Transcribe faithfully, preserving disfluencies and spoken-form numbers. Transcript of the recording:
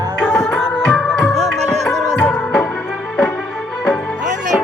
మళ్ళీ అందరూ వస్తాడు.